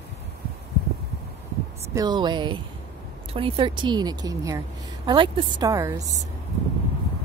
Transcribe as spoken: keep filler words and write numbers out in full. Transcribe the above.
Spillway. twenty thirteen it came here. I like the stars.